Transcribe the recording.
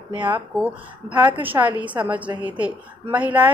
अपने आप को भाग्यशाली समझ रहे थे। महिलाएं।